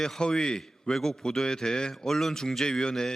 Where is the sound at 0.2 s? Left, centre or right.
Centre.